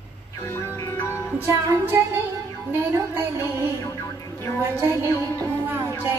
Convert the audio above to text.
जान जले नैनों तले, धुआं चले धुआं।